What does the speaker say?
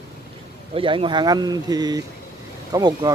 Ở giải Ngoại hạng Anh thì có một.